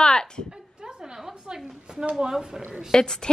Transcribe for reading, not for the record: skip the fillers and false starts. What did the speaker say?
It doesn't. It looks like Noble Outfitters. It's